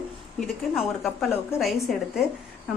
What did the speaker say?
இதுக்கு நான் ஒரு கப் அளவுக்கு ரைஸ் எடுத்து